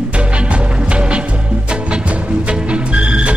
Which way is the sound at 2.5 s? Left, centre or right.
Right.